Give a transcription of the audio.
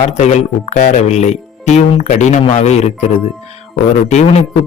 வார்த்தைகள் உட்காரவில்லை. டியூன் கடினமாக இருக்கிறது. ஒரு டியூனுக்கு.